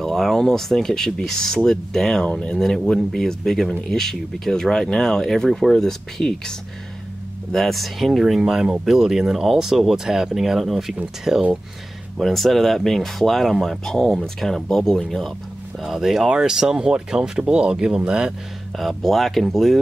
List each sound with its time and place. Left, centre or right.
0.0 s speech: centre
7.5 s speech: centre
12.2 s speech: centre
15.8 s speech: centre
18.8 s speech: centre